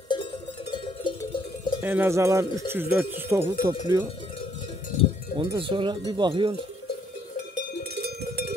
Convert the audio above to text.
En az alan 300-400 toplu topluyor. Ondan sonra bir bakıyorsun.